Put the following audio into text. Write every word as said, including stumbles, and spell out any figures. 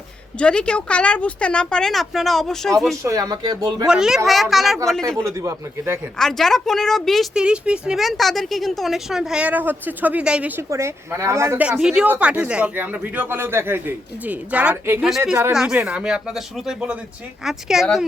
যদি কেউ কালার বুঝতে না পারেন, আপনারা অবশ্যই অবশ্যই আমাকে বলবেন, বললে ভাইয়া colour বলে দিবে। বলে দিব আপনাকে। দেখেন, আর যারা পনেরো, বিশ, তিরিশ পিস নেবেন, তাদেরকে কিন্তু অনেক সময় ভাইয়ারা হচ্ছে ছবি দেয় বেশি করে, আবার মানে আমাদের কাছে যেগুলো থাকে ভিডিও পাঠিয়ে দেয়। stock এ, আমরা ভিডিও কলেও দেখাই দেই। জি, যারা আর এখানে যারা নিবেন, আমি আপনাদের শুরুতেই বলে দিচ্ছি, যারা আজকে একদম।